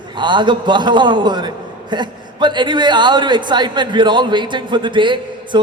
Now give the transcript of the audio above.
ആകെ ബഹളമാണുള്ളവര്. But anyway, ആ ഒരു excitement, we are all waiting for the day. So.